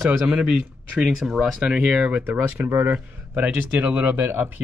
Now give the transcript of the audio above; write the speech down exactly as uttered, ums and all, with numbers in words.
So I'm gonna be treating some rust under here with the rust converter, but I just did a little bit up here.